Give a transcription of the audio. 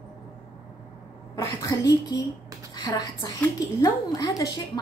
راح تخليكي، راح تصحيكي لو هذا الشيء.